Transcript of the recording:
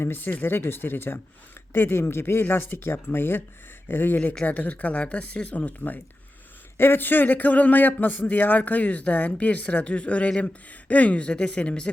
Sizlere göstereceğim. Dediğim gibi lastik yapmayı yeleklerde, hırkalarda siz unutmayın. Evet, şöyle kıvrılma yapmasın diye arka yüzden bir sıra düz örelim. Ön yüzde desenimizi.